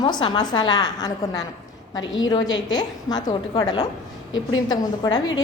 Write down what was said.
సమోసాలా అనుకున్నాను. మరి ఈ రోజైతే మా తోటికోడలు ఇప్పుడు ఇంతకుముందు కూడా వీడియో.